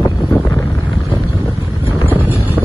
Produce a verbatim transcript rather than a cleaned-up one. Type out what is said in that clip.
(no speech)